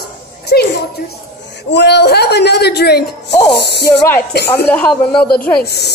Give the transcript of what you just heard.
Drink, doctors. Well, have another drink. Oh, you're right. I'm gonna have another drink.